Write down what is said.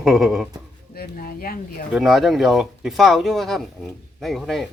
เดินหน้าอย่างเดียว เดินหน้าอย่างเดียวสิฟ้าวอยู่ว่าท่านอันใน